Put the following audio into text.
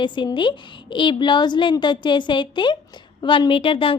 చేసింది. ఈ blouse length వచ్చేసి అయితే 1 మీటర్ దాకా.